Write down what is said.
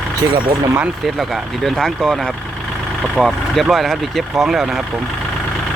เช็คระบบน้ำมันเสร็จแล้วก็ที่เดินทางต่อนะครับ ประกอบเรียบร้อยแล้วครับที่เก็บของแล้วนะครับผม